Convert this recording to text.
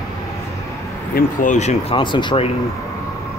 Implosion, concentrating.